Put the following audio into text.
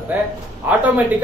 Automatic.